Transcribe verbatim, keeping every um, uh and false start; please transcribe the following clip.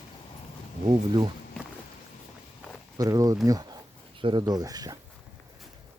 Гублю природню середовище.